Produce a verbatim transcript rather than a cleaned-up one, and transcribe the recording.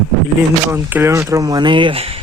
ಇಲ್ಲಿಂದ ಒಂದು ಕಿಲೋಮೀಟ್ರ್ ಮನೆಗೆ.